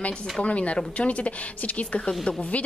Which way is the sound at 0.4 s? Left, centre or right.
Left.